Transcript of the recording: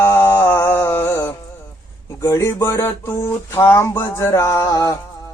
घडीभर तू थांब जरा.